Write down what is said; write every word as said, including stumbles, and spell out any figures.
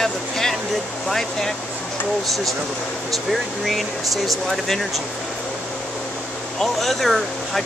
Have a patented BiPAC control system. It's very green and saves a lot of energy. All other